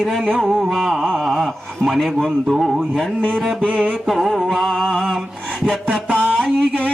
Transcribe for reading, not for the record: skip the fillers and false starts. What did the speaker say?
ಇರಲೆವ್ವ, ಮನೆಗೊಂದು ಹೆಣ್ಣಿರಬೇಕವ್ವ, ಹೆತ್ತ ತಾಯಿಗೆ.